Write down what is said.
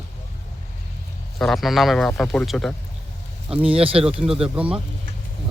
Sir, আপনার নাম এবং আপনার পরিচয়টা? আমি SI Ratindra Debbarma.